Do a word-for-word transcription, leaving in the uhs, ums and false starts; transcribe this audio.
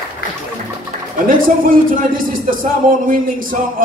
The next song for you tonight, this is the Samoan winning song.